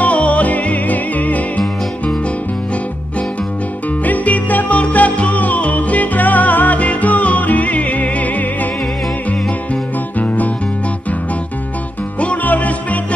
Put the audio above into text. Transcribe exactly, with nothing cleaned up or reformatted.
Vendetta e morte a tutti i traditori. Uno rispetto.